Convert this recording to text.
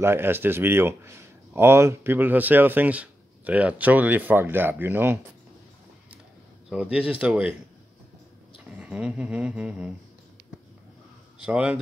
Like as this video. All people who sell things, they are totally fucked up, you know. So this is the way. So.